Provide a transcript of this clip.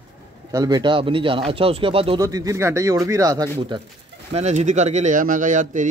चल बेटा अब नहीं जाना। अच्छा उसके बाद 2-2 3-3 घंटे ये उड़ भी रहा था कबूतर, मैंने जिद करके ले आया, मैं कहा यार तेरी।